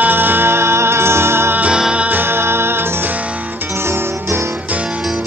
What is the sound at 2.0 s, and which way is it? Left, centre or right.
Music, right.